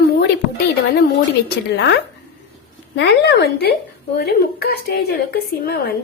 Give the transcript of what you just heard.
மூடி போட்டு இதை வந்து மூடி வச்சிடலாம். நல்லா வந்து ஒரு முக்கால் ஸ்டேஜ் அளவுக்கு சிம்மை வந்து.